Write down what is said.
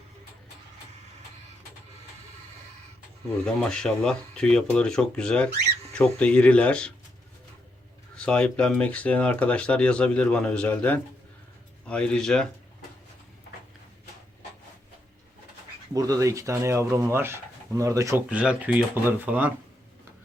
Burada maşallah tüy yapıları çok güzel. Çok da iriler. Sahiplenmek isteyen arkadaşlar yazabilir bana özelden. Ayrıca burada da iki tane yavrum var. Bunlar da çok güzel tüy yapıları falan.